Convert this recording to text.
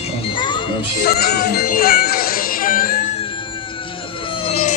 No, she.